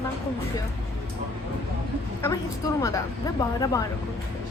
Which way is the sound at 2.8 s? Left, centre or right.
Centre.